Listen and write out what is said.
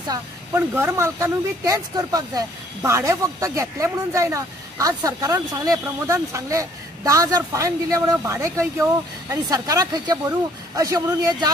आसा, पण घर मालकानूय बी तेंच करपाक जाय. भाडें फक्त घेतलें म्हणून जायना. आज सरकारान सांगलें, प्रमोदान सांगलें, 10,000 फायन दिले म्हणून भाडें खंय घेवं आनी सरकाराक खंयचें भरूं अशें म्हणून हे.